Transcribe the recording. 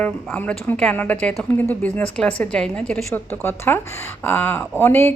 আমরা যখন কানাডা যাই তখন কিন্তু বিজনেস ক্লাসে যাই না, যেটা সত্য কথা। অনেক।